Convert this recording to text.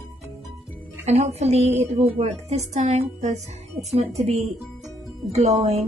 And hopefully it will work this time because it's meant to be glowing.